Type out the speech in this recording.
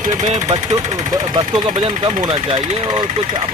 में बस्तों का वजन कम होना चाहिए और कुछ।